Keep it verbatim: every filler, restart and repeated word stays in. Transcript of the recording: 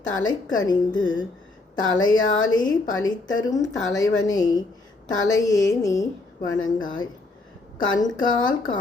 தலைக்கணிந்து தலையாலே பழிதரும் தலைவனை தலையே நீ வணங்காய். கண்கால்.